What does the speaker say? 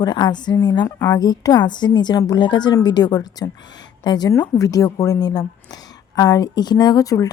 করে আঁচড়ে নিলাম। আগে একটু আঁচড়ে নিয়েছিলাম, ভুলে গেছিলাম ভিডিও করার জন্য, তাই জন্য ভিডিও করে নিলাম। আর এখানে দেখো চুলটা।